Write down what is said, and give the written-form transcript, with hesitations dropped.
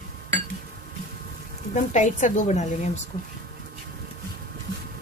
एकदम टाइट सा डो बना लेंगे हम इसको।